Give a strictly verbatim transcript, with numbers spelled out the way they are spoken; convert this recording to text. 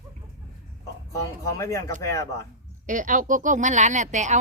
ของของไม่เพียงกาแฟบ่ เออเอาโกโก้เหมือนหลานแหละแต่เอา